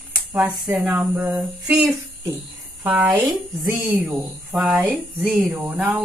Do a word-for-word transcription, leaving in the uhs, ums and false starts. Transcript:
What's the number? fifty. Five, zero, five, zero. Now.